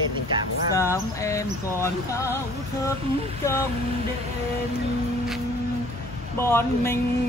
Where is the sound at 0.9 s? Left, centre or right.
Centre.